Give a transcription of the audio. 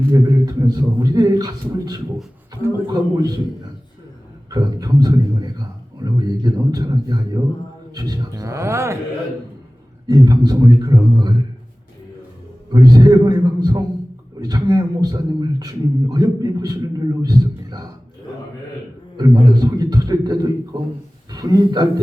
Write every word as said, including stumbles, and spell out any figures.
예배를 통해서 우리의 가슴을 치고 통곡하고 올 수 있는 그런 겸손의 은혜가 오늘 우리에게 넘쳐나게 하여 주시옵소서. 이 방송을 이끌어갈 우리 세은의 방송, 우리 장혜영 목사님을 주님이 어여삐 보시는 줄로 믿습니다. 얼마나 속이 터질 때도 있고 분이 딸 때.